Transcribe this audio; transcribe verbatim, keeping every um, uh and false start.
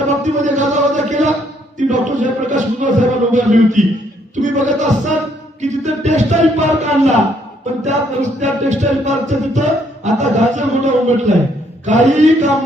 बाबतीमध्ये गाजावाजा केला, ती डॉक्टर जयप्रकाश मुंदडा साहेबांनी उभारली होती. तुम्ही बघत असाल की तिथं टेक्स्टाईल पार्क आणला, पण त्या त्या टेक्स्टाईल पार्कच्या तिथं आता गाजर गोटा उमटलाय. काहीही काम.